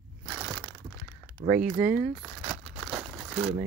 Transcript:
Raisins. Two of them.